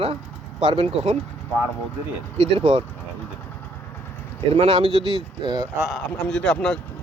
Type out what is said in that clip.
পারবেন কখন? পারবো দেরি আছে। ঈদের পর? হ্যাঁ, ঈদের পর। এর মানে আমি যদি আপনার।